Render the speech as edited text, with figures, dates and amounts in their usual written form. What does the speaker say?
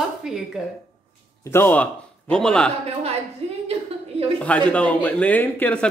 Fica. Então, ó, vamos lá. Meu radinho e eu O rádio da mamãe. Nem queira saber.